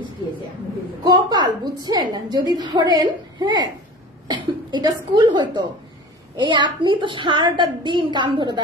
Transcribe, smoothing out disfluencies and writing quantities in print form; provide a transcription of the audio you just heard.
কপাল, বুঝছেন? যদি ধরেন হ্যাঁ এটা স্কুল হইতো, এই আপনি তো সারাটা দিন কান ধরে।